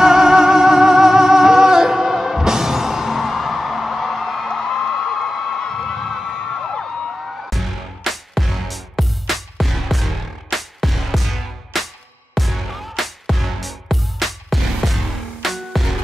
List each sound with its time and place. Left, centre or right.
0.0 s music: right; by 4.9 s centre
5.3 s crowd: centre
5.6 s crowd: centre
7.1 s music: centre